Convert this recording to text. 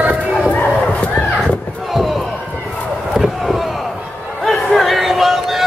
If you're here, wild man.